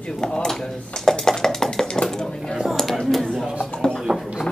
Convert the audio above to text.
Do August. I've lost all interest.